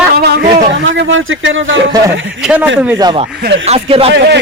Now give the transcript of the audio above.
বাবা গো, আমাকে বলছে কেন যাবো? কেন তুমি যাবা? আজকে রাতটা।